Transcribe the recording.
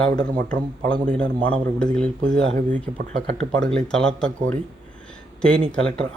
திராவிடர் மற்றும் பழங்குடியினர் மாணவர் விடுதிகளில் புதிதாக விதிக்கப்பட்டுள்ள கட்டுப்பாடுகளை தளர்த்தக் கோரி தேனி கலெக்டர்.